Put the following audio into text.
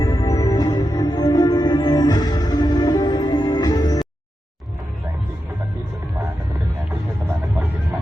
แสงสีประทีปเบิกฟ้าก็จะเป็นงานที่เทศบาลนครเชียงใหม่